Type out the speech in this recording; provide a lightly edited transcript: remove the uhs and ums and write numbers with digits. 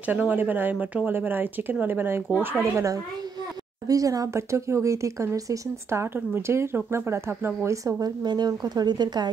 चनों वाले बनाए, मटरों वाले बनाए, चिकन वाले बनाए, गोश्त वाले बनाए। अभी जनाब बच्चों की हो गई थी कन्वर्सेशन स्टार्ट और मुझे रोकना पड़ा था अपना वॉइस ओवर। मैंने उनको थोड़ी देर कहा।